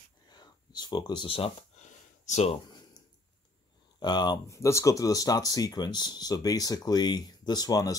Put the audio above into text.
Let's focus this up. So let's go through the start sequence. So basically, this one is